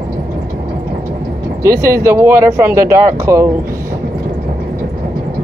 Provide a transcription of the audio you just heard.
This is the water from the dark clothes.